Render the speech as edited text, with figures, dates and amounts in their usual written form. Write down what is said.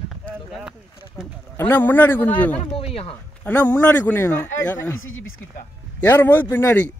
அண்ணா முன்னாடி குனிஞ்சிக்கணும். मूवी यहाँ। அண்ணா முன்னாடி குனியணும். ECG biscuit का। ஏறும்போது பின்னாடி.